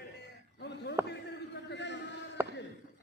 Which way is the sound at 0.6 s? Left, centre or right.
Left.